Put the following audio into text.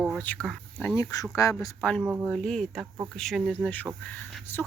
Овочка. А Нік шукає без пальмової олії, так поки що й не знайшов.